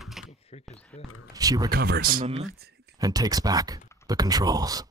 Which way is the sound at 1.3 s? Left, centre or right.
Centre.